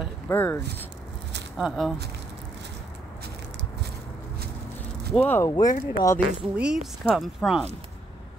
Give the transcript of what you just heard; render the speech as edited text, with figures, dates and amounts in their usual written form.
Birds. Uh-oh. Whoa, where did all these leaves come from?